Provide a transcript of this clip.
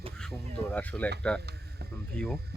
খুব সুন্দর আসলে একটা ভিউ।